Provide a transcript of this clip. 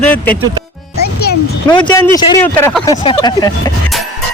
തെറ്റുത്തരം. 105. 105 ശരി ഉത്തരം.